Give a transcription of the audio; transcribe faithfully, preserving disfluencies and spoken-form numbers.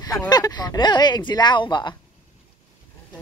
ตั้งหลักก่อน เด้อเฮ้ยเอ็งสิเล่าบ่